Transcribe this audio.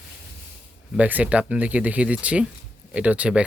Back সাইডটা আপনাদেরকে দেখিয়ে দিচ্ছি। এটা হচ্ছে ব্যাক।